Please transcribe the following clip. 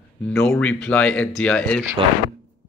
No Reply at DHL schreiben.